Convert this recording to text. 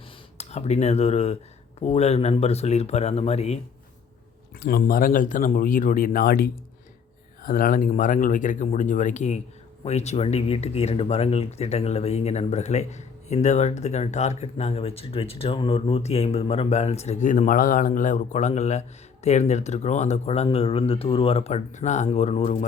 அப்படின்னு அது ஒரு பூவுலக நண்பர் சொல்லியிருப்பார். அந்த மாதிரி மரங்கள் தான் நம்ம உயிருடைய நாடி. அதனால் நீங்கள் மரங்கள் வைக்கிறதுக்கு முடிஞ்ச வரைக்கும் முயற்சி பண்ணி வீட்டுக்கு 2 மரங்கள் திட்டங்களில் வையுங்க நண்பர்களே. இந்த வருடத்துக்கான டார்கெட் நாங்கள் வச்சுட்டோம். இன்னொரு 150 மரம் பேலன்ஸ் இருக்குது. இந்த மழை காலங்களில் ஒரு குளங்களில் தேர்ந்தெடுத்துருக்குறோம். அந்த குளங்கள் வந்து தூர்வாரப்பட்டுனா அங்கே ஒரு 100 மரம்.